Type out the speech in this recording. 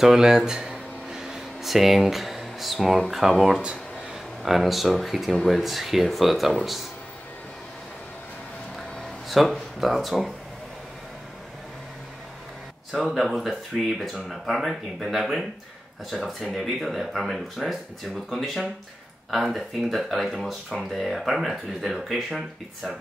Toilet, sink, small cupboard, and also heating rails here for the towels. So that's all. So that was the 3-bedroom apartment in Bendal Green. As you have seen in the video, the apartment looks nice, it's in good condition. And the thing that I like the most from the apartment actually is the location. It's a